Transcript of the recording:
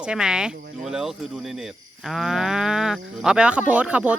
ใช่ไหม ดูแล้วก็คือดูในเน็ต อ๋อ อ๋อแปลว่าเขาโพสต์